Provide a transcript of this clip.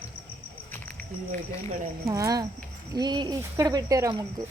ఇక్కడ పెట్టారు ఆ ముగ్గు.